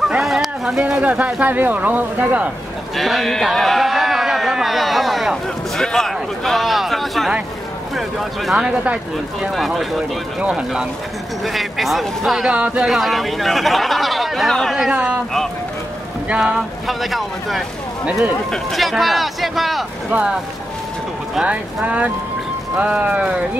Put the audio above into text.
哎，旁边那个太没有融那个参与感了，不要跑掉，不要跑掉，不要跑掉。来，拿那个袋子先往后多一点，因为我很浪。对，没事，我不最后一个啊，最后一个啊，来，最后一个啊，好，你这样啊。他们在看我们，对。没事。新年快乐，新年快乐。过来，来，3、2、1。